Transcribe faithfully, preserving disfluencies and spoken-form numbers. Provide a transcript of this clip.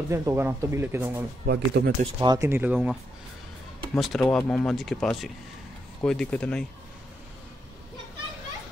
Urgent होगा ना तभी लेके जाऊंगा मैं, बाकी तो मैं तो इसको हाथ ही नहीं लगाऊंगा। मस्त रहो आप मामा जी के पास ही, कोई दिक्कत नहीं।